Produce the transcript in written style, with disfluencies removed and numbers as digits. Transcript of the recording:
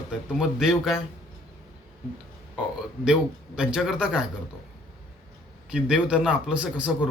तर मग देव काय, देव त्यांच्याकरता काय करतो की देव त्यांना आपलंसं कसं करू?